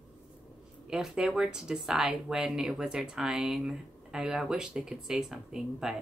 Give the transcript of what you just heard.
If they were to decide when it was their time, I wish they could say something, but.